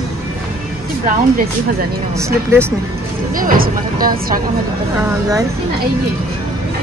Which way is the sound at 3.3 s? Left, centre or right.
Right.